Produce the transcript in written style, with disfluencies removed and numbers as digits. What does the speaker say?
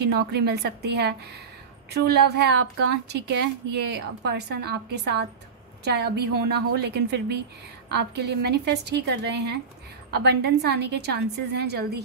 नौकरी मिल सकती है। ट्रू लव है आपका, ठीक है। ये पर्सन आपके साथ चाहे अभी हो ना हो, लेकिन फिर भी आपके लिए मैनिफेस्ट ही कर रहे हैं। अबंडेंस आने के चांसेस हैं जल्दी।